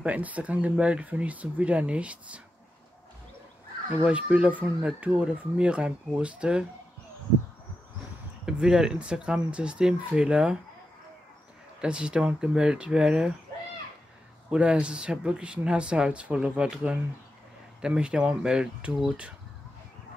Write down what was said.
Bei Instagram gemeldet für nichts und wieder nichts. Nur weil ich Bilder von Natur oder von mir reinposte. Entweder hat Instagram einen Systemfehler, dass ich dauernd gemeldet werde, oder ich habe wirklich einen Hasser als Follower drin, der mich dauernd meldet tut.